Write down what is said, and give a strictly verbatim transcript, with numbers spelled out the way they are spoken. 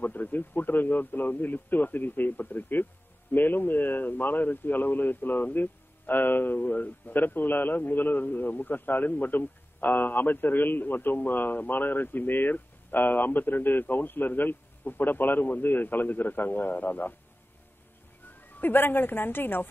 செய்யப்பட்டிருக்கு. கூட்டுறவுல வந்து லிப்ட் வசதி செய்யப்பட்டிருக்கு. மேலும் மாநகராட்சி அலுவலகத்துல வந்து திறப்பு விழால முதல்வர் மு க ஸ்டாலின் மற்றும் அமைச்சர்கள் மற்றும் மாநகராட்சி மேயர், ஐம்பத்தி ரெண்டு கவுன்சிலர்கள் உட்பட பலரும் வந்து கலந்துக்கிறாங்க. ராதா, விவரங்களுக்கு நன்றி.